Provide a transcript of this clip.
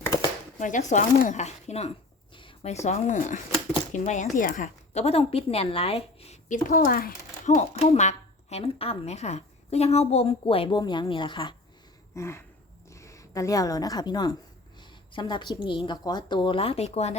ไว้จัก 2 มื้อค่ะ พี่น้อง ไว้ 2 มื้อ ถิ่มไว้จั่งซี้ล่ะค่ะ ก็บ่ต้องปิดแน่นหลาย ปิดเพราะว่าเฮาหมักให้มันอ่ำแหมค่ะ คือจั่งเฮาบ่มกล้วยบ่มหยังนี่ล่ะค่ะ ก็แล้วแล้วนะคะพี่น้อง สำหรับคลิปนี้ก็ขอตัวลาไปก่อน